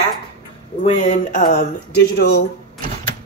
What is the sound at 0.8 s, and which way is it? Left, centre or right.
Speech, left.